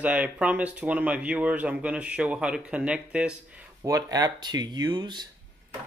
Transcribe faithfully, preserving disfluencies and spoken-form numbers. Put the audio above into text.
As I promised to one of my viewers, I'm gonna show how to connect this, what app to use.